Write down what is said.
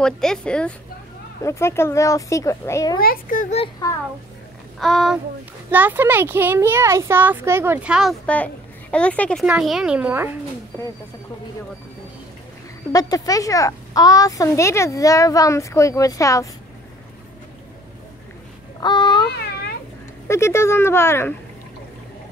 What this is. Looks like a little secret lair. Where's Squidward's house? Last time I came here, I saw Squidward's house, but it looks like it's not here anymore. That's a cool video about the fish. But the fish are awesome. They deserve Squidward's house. Oh, look at those on the bottom.